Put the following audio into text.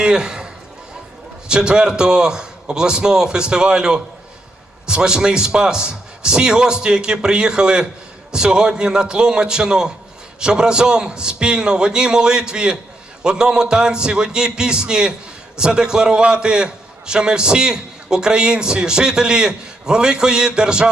Четвертого обласного фестивалю «Смачний Спас». Всі гості, які приїхали сьогодні на Тлумаччину, щоб разом спільно в одній молитві, в одному танці, в одній пісні задекларувати, що ми всі українці, жителі великої держави.